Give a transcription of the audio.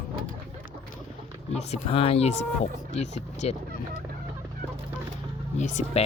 25 26 27 28.